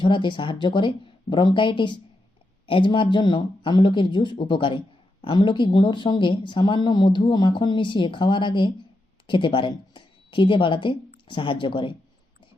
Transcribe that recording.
ঝরাতে সাহায্য করে। ব্রঙ্কাইটিস, অ্যাজমার জন্য আমলকির জুস উপকারী। আমলকি গুঁড়োর সঙ্গে সামান্য মধু ও মাখন মিশিয়ে খাওয়ার আগে খেতে পারেন। খিদে বাড়াতে সাহায্য করে।